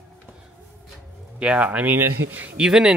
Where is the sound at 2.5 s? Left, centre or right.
Centre.